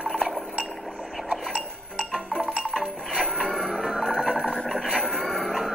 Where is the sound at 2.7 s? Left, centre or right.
Right.